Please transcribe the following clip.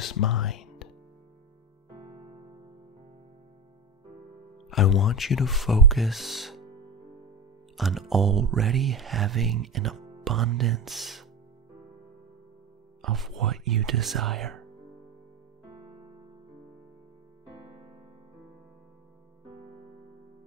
Mind. I want you to focus on already having an abundance of what you desire.